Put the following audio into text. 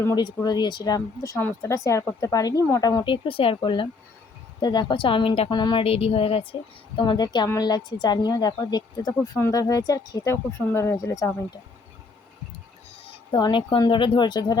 গোলমরিচ গুঁড়ো দিয়েছিলাম। তো সমস্তটা শেয়ার করতে পারিনি, মোটামুটি একটু শেয়ার করলাম। তো দেখো চাউমিনটা এখন আমার রেডি হয়ে গেছে। তোমাদের কেমন লাগছে জানিও। দেখো দেখতে তো খুব সুন্দর হয়েছে আর খেতেও খুব সুন্দর হয়েছিল চাউমিনটা। তো অনেকক্ষণ ধরে ধৈর্য ধরে।